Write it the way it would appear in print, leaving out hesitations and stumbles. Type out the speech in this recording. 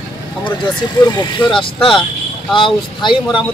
ଆମର ଯଶୀପୁର ମୁଖ୍ୟ ରାସ୍ତା ଆଉ ସ୍ଥାୟୀ ମରାମତି।